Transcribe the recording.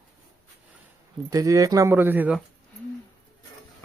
त्याची एक नंबर होती तिथं.